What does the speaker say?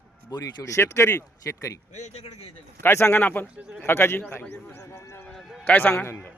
बोरी चोडी. शेतकरी. शेतकरी. काय सांगा ना आपण काकाजी, काय सांगा?